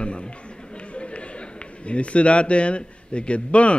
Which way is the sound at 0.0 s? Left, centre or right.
Left.